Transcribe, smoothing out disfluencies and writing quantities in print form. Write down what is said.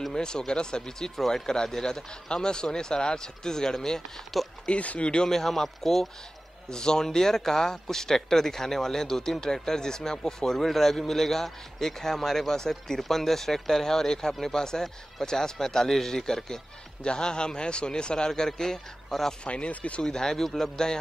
Helmets वगैरह सभी चीज़ provide करा दिया जाता है। हम हैं सोनेसरार छत्तीसगढ़ में। तो इस वीडियो में हम आपको जॉन डियर का कुछ ट्रैक्टर दिखाने वाले हैं, 2-3 ट्रैक्टर जिसमें आपको 4 व्हील ड्राइव भी मिलेगा। एक है हमारे पास है 5310 ट्रैक्टर है और एक है अपने पास है 5045 D करके, जहां हम हैं सोने सरार करके। और आप फाइनेंस की सुविधाएं भी उपलब्ध हैं।